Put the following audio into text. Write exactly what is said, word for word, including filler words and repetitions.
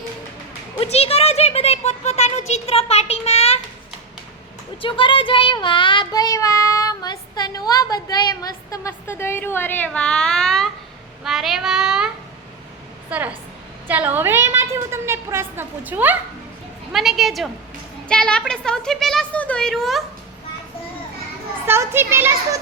ઊંચી કરો જોઈ બધાય પોતપોતાનું ચિત્ર પાટીમાં ઊંચું કરો જોઈ. વાહ ભાઈ વાહ, મસ્તનું હો, બધાએ મસ્ત મસ્ત દોર્યું. અરે વાહ, વાહ રે વાહ, સરસ. ચાલો, હવે એમાંથી હું તમને પ્રશ્ન પૂછું હો, મને કહેજો. ચાલો, આપણે સૌથી પહેલા શું દોર્યું? સૌથી પહેલા શું?